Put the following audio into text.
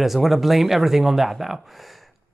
I'm going to blame everything on that now.